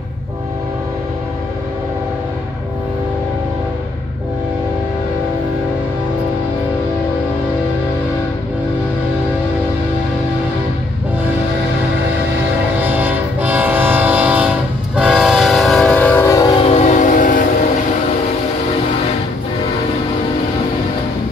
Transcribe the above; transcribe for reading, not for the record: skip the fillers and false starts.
(no speech)